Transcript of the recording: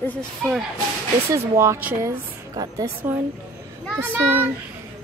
This is watches. Got this one, this one.